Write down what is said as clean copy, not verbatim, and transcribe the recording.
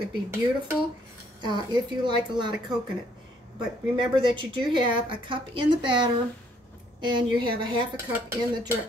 Would be beautiful if you like a lot of coconut. But remember that you do have a cup in the batter and you have a half a cup in the